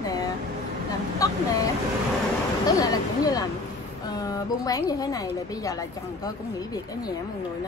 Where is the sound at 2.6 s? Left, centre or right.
Centre.